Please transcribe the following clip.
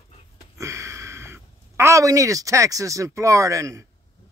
All we need is Texas and Florida and